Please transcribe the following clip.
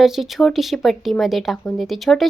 छोटीशी पट्टीमध्ये टाकून देते. छोटे.